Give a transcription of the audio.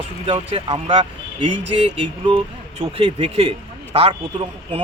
অসুবিধা হচ্ছে। আমরা এই যে এইগুলো চোখে দেখে তার কোনো।